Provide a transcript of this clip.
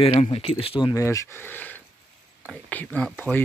I'm going to keep the stonewares. I keep that poison.